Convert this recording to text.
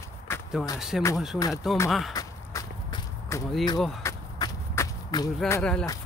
Entonces hacemos una toma, como digo, muy rara la